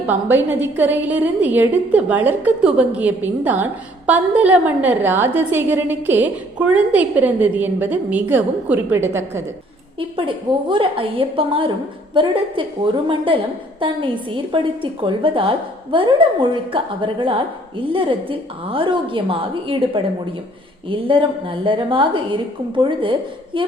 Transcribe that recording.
பம்பை நதிக்கரையிலிருந்து எடுத்து வளர்க்க துவங்கிய பின்தான் பந்தள மன்னர் ராஜசேகரனுக்கே குழந்தை பிறந்தது என்பது மிகவும் குறிப்பிடத்தக்கது. இப்படி ஒவ்வொரு ஐயப்பமாரும் வருடத்தில் ஒரு மண்டலம் தன்னை சீர்படுத்திக் கொள்வதால் வருடம் முழுக்க அவர்களால் இல்லறத்தில் ஆரோக்கியமாக ஈடுபட முடியும். இல்லறம் நல்லறமாக இருக்கும் பொழுது.